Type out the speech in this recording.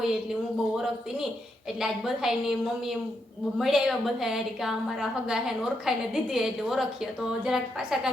એટલે હું બહુ ઓળખતી નહીં. એટલે આજ બધાયની મમ્મી મળ્યા આવ્યા બધા કે અમારા હગા હે ને ઓળખાઈને દીધી એટલે ઓળખીએ તો જરાક પાછા.